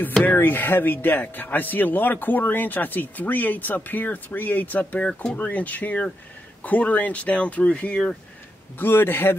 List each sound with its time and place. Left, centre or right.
0.4 s speech: left
5.0 s speech: left
8.7 s a man's voice: left